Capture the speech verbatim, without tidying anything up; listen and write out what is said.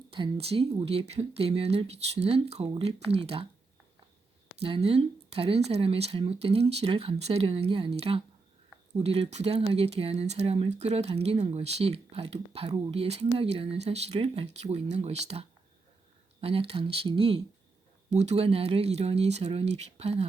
단지 우리의 내면을 비추는 거울일 뿐이다. 나는 다른 사람의 잘못된 행실을 감싸려는 게 아니라 우리를 부당하게 대하는 사람을 끌어당기는 것이 바로 우리의 생각이라는 사실을 밝히고 있는 것이다. 만약 당신이 모두가 나를 이러니 저러니 비판하고